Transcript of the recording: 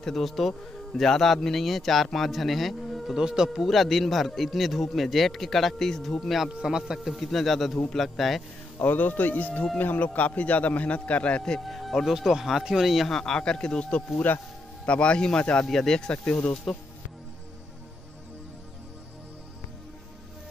थे दोस्तों, ज़्यादा आदमी नहीं है, 4-5 जने हैं। तो दोस्तों पूरा दिन भर इतनी धूप में, जेठ के कड़कती इस धूप में आप समझ सकते हो कितना ज़्यादा धूप लगता है। और दोस्तों इस धूप में हम लोग काफ़ी ज़्यादा मेहनत कर रहे थे। और दोस्तों हाथियों ने यहाँ आकर के दोस्तों पूरा तबाही मचा दिया, देख सकते हो दोस्तों।